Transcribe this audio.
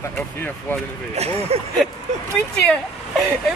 É o fim, é foda, né, velho? Mentira.